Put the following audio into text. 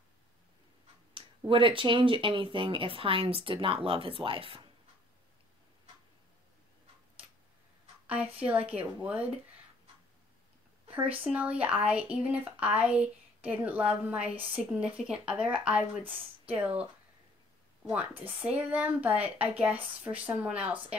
Would it change anything if Heinz did not love his wife? I feel like it would. Personally, even if I didn't love my significant other, I would still want to save them, but I guess for someone else it